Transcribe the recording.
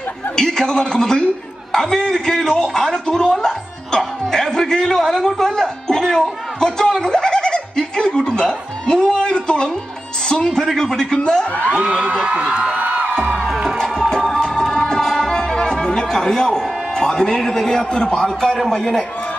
ഈ കഥ നടക്കുന്നത് അമേരിക്കയിലോ ആലത്തൂരോ അല്ല, ആഫ്രിക്കയിലോ ആലങ്ങോട്ടോ അല്ല, പിന്നെയോ കൊച്ചോളങ്ങൾ ഇക്കിളി കൂട്ടുന്ന 3000-ഓളം സുന്ദരികൾ പഠിക്കുന്ന ഒരു വനിതാ കോളേജിലാണ്. നിനക്കറിയാവോ, 17 തികയാത്തൊരു പാൽക്കാരൻ പയ്യനെ.